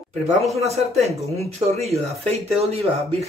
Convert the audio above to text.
Preparamos una sartén con un chorrillo de aceite de oliva virgen.